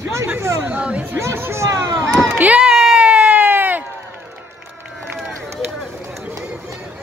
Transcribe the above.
Jason Joshua! Yeah!